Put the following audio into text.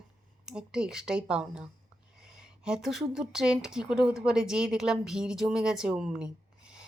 একটা এক্সট্রাই পাওনা। এত সুন্দর ট্রেন্ড কী করে হতে পারে? যেই দেখলাম ভিড় জমে গেছে অমনি।